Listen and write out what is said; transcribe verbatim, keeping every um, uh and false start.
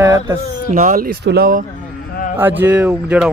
ते नाल इस तो अलावा अज जेह्ड़ा।